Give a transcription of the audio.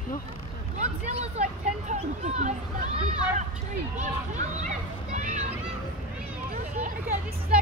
Godzilla's like 10 times the size of that big fat tree. Okay, this is